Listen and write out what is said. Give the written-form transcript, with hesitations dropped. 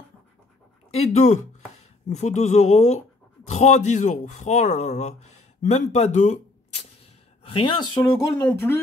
Et 2. Il nous faut 2 euros. 3, 10 euros. Oh là là là. Même pas 2. Rien sur le goal non plus.